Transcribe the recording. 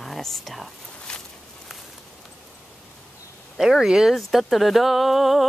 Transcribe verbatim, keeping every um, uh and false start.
Lot of stuff. There he is. Da da da da.